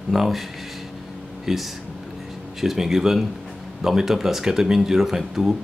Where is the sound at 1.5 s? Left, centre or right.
Centre.